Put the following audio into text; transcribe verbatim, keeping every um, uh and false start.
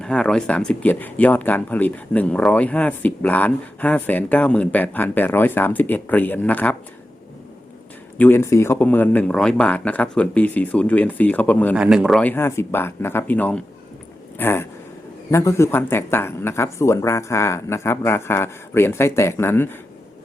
ห้าร้อยสามสิบเจ็ด ยอดการผลิต หนึ่งร้อยห้าสิบล้านห้าแสนเก้าหมื่นแปดพันแปดร้อยสามสิบเอ็ด เหรียญนะครับ UNC เขาประเมิน หนึ่งร้อย บาทนะครับ ส่วนปี สี่สิบ UNC เขาประเมิน หนึ่งร้อยห้าสิบ บาทนะครับพี่น้อง อ่า นั่นก็คือความแตกต่างนะครับ ส่วนราคานะครับ ราคาเหรียญไส้แตกนั้น